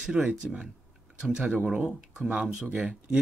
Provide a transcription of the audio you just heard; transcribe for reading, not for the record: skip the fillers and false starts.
싫어했지만 점차적으로 그 마음속에